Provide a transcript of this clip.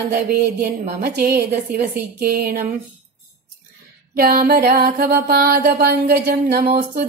വേദ്യൻ മമ ചേതസി വസിക്കേണം. രാമ രാഘവ പാദ പങ്കജം നമോസ്തു.